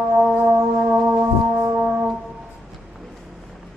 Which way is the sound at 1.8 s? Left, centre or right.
Right.